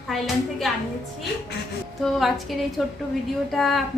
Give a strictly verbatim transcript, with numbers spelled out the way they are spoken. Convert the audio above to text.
Thailand থেকে আনিয়েছি। তো আজকের এই ছোট্ট ভিডিওটা।